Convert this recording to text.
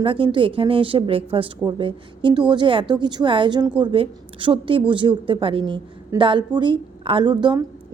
তোমরা কিন্তু এখানে এসে ব্রেকফাস্ট করবে। কিন্তু ও যে এত কিছু আয়োজন করবে সত্যিই বুঝে উঠতে পারিনি। ডালপুরি, আলুর দম।